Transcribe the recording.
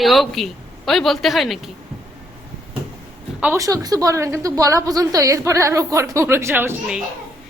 ও কি ওই বলতে হয় নাকি? অবশ্য কিছু বলে না, কিন্তু বলা পর্যন্ত, এরপরে আরো করার কোনো সাহস নেই।